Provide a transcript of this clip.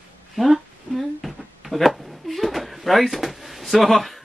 No? No. Okay. Right. So.